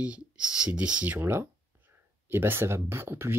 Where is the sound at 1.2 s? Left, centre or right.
Right.